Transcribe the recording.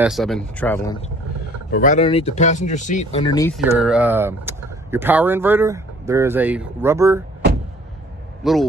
I've been traveling. But right underneath the passenger seat, underneath your power inverter, there is a rubber little